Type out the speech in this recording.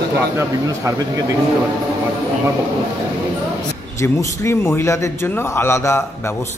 তো আপনারা বিভিন্ন সার্ভে থেকে দেখে নিতে পারেন। আমার বক্তব্য যে মুসলিম মহিলাদের জন্য আলাদা ব্যবস্থা।